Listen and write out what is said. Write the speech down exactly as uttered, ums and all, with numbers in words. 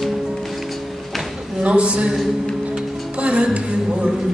No sé para qué volver.